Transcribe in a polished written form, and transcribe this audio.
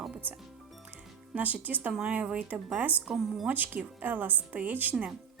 Робиться. Наше тісто має вийти без комочків, еластичне.